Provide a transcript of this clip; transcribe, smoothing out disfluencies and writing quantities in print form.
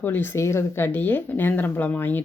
போளி செய்கிறதுக்காண்டியே நேந்திரம் பழம் வாங்கிட்டு.